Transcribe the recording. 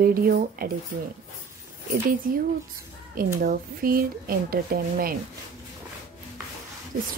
Video editing. It is used in the field entertainment. So